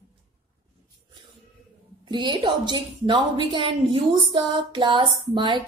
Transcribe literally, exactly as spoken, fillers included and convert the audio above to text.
Create object. Now we can use the class my.